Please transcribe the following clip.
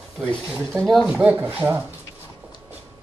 То есть гамильтониан БКШ.